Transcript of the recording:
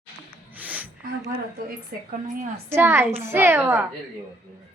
હા, ભરો તો એક સેકન્ડ અહીંયા હશે. ચાલશે હવે.